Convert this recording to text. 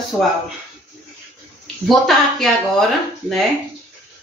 Pessoal, vou estar aqui agora, né?